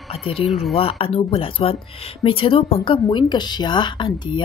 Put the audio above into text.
A ti rilru a, a nu bulah chuan hmeichhe naupang ka hmuhin ka hria a an ti.